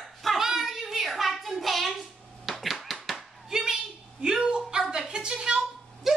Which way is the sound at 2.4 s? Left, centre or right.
Centre.